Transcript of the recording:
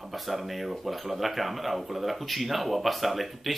Abbassarne quella sola della camera o quella della cucina, o abbassarle tutte.